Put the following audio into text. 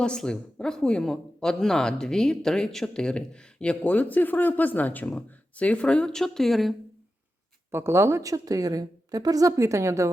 Слив? Рахуємо. 1, 2, 3, 4. Якою цифрою позначимо? Цифрою 4. Поклала 4. Тепер запитання до